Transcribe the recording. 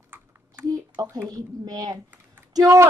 Did he? Okay, man. Dude,